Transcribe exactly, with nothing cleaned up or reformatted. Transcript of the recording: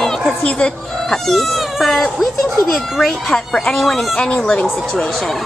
Because he's a puppy, but we think he'd be a great pet for anyone in any living situation.